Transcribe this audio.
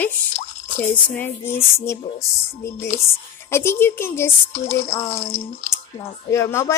Cosme these nibbles. I think you can just put it on your mobile.